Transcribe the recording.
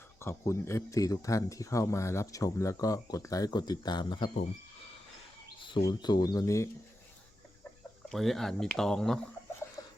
ขอบคุณ FC ทุกท่านที่เข้ามารับชมแล้วก็กดไลค์กดติดตามนะครับผม 00 วันนี้อาจมีตองเนาะ